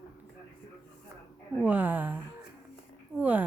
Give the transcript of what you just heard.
우와, 우와.